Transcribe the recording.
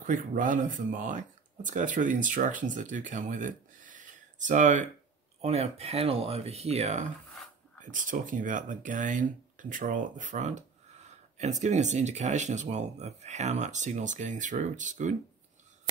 Quick run of the mic. Let's go through the instructions that do come with it. So on our panel over here, it's talking about the gain control at the front, and it's giving us an indication as well of how much signal's getting through, which is good.